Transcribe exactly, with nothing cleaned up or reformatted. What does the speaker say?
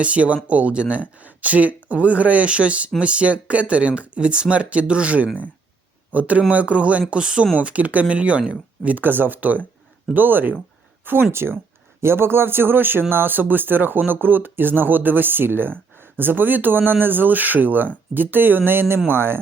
Месьє Ван Олдіне, чи виграє щось месьє Кеттерінг від смерті дружини? Отримає кругленьку суму в кілька мільйонів, відказав той. Доларів? Фунтів. Я поклав ці гроші на особистий рахунок Рут із нагоди весілля. Заповіту вона не залишила, дітей у неї немає.